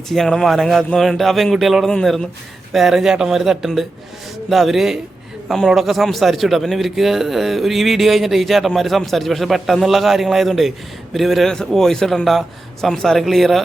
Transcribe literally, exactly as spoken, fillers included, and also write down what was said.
ഞങ്ങളുടെ മാനം കാത്തുന്ന പറഞ്ഞിട്ട് ആ പെൺകുട്ടികളവിടെ നിന്നിരുന്നു. വേറെ ചേട്ടന്മാർ തട്ടുണ്ട്. എന്താ അവർ നമ്മളോടൊക്കെ സംസാരിച്ചു കേട്ടോ. പിന്നെ ഇവർക്ക് ഈ വീഡിയോ കഴിഞ്ഞിട്ട് ഈ ചേട്ടന്മാർ സംസാരിച്ചു. പക്ഷേ പെട്ടെന്നുള്ള കാര്യങ്ങളായതുകൊണ്ടേ ഇവർ ഇവരെ വോയിസ് ഇടണ്ട, സംസാരം ക്ലിയർ.